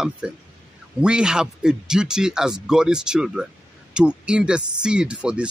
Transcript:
Something. We have a duty as God's children to intercede for this.